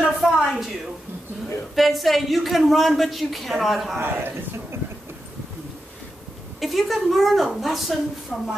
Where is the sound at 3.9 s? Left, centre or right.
Right.